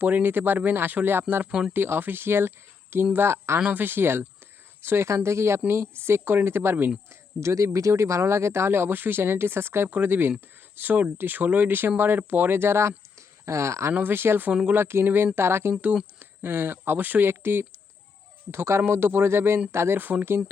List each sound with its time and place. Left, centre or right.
0.0 s speech: right
3.6 s speech: right
7.3 s speech: right
13.1 s a sound: right
13.9 s speech: right
20.0 s speech: right